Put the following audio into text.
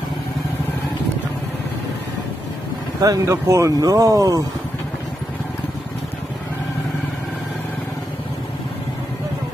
Kanda pono.